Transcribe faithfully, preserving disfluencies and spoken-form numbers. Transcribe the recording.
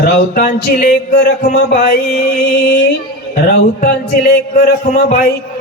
राऊतांची लेक Rakhmabai, राऊतांची लेक Rakhmabai.